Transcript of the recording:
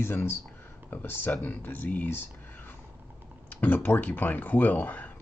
Reasons of a sudden disease. And the porcupine quill.